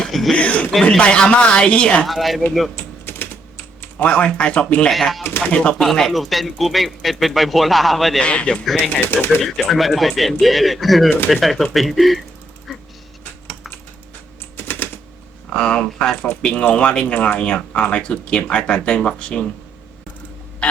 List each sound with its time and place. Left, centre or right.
0.1 s speech: centre
0.3 s speech: left
2.0 s speech: centre
2.7 s typing: left
3.9 s speech: left
4.9 s speech: centre
5.5 s speech: centre
5.8 s speech: centre
8.2 s speech: centre
9.0 s speech: left
9.4 s speech: centre
14.5 s typewriter: left
15.5 s speech: centre